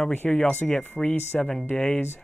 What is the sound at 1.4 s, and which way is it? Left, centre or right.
Speech, centre.